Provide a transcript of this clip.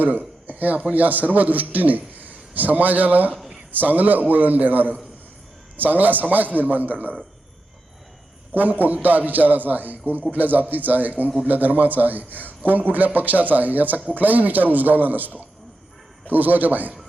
हे आपण या सर्व दृष्टीने समाजाला चांगलं वळण देणारं, चांगला समाज निर्माण करणारं, कोण कोणता विचाराचा आहे, कोण कुठल्या जातीचा आहे, कोण कुठल्या धर्माचा आहे, कोण कुठल्या पक्षाचा आहे, याचा कुठलाही विचार उसगावला नसतो, तो उसगावच्या बाहेर.